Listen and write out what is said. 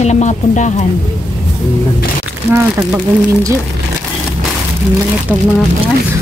Sila mga pundahan. Mga tagbagong minjo. Malitog mga kuan.